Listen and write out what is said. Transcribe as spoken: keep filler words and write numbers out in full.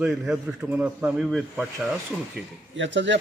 जाईल ह्या दृष्टिकोनातून आम्ही वेद पाठशाळा सुरू केली. याचा ज्या.